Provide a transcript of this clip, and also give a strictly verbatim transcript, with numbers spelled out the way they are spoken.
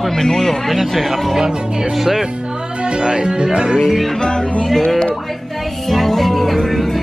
El menudo, vénganse a probarlo. Yes, sir. All right, yes, sir.